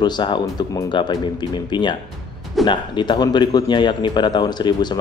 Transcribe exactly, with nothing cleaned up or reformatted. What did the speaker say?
Berusaha untuk menggapai mimpi-mimpinya. Nah, di tahun berikutnya, yakni pada tahun seribu sembilan.